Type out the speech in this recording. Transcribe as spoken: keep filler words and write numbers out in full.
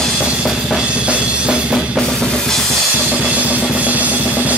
(no speech)